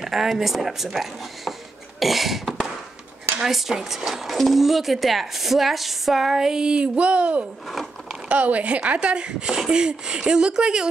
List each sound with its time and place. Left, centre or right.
0.0 s speech: centre